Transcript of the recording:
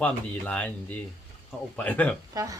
ความดีหลายนี่ติ เฮาออกไปแล้ว ค่ะ